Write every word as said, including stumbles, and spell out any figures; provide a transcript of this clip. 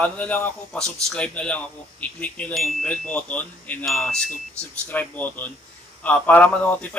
Ano na lang ako, pa-subscribe na lang ako. I-click nyo lang yung bell button and uh, subscribe button uh, para ma-notify.